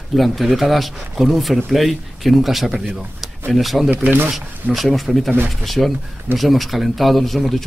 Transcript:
Durante décadas con un fair play que nunca se ha perdido. En el salón de plenos nos hemos, permítame la expresión, nos hemos calentado, nos hemos dicho.